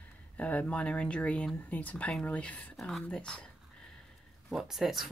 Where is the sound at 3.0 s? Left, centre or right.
Centre.